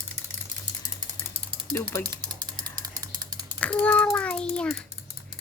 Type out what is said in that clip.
ดูไป คืออะไรอ่ะ